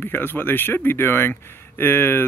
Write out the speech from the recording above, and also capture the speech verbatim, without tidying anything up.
Because what they should be doing is